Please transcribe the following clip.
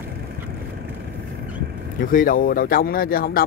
Nhiều khi đầu đầu trong nó chứ không đâm.